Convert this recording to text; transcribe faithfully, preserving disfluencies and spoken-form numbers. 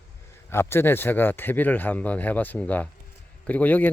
앞전에 제가 퇴비를 한번 해봤습니다. 그리고 여기.